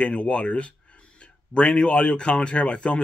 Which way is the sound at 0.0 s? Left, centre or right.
Left.